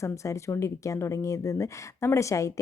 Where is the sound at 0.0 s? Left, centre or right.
Left.